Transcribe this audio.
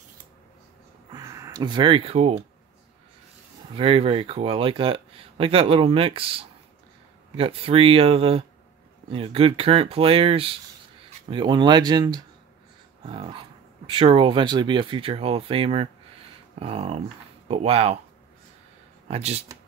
Very cool. Very, very cool. I like that. I like that little mix. We got three of the good current players. We got one legend. I'm sure will eventually be a future Hall of Famer. But wow. I just